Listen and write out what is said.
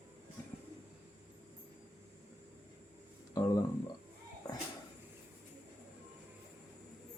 அவ்வளோதான் நண்பா.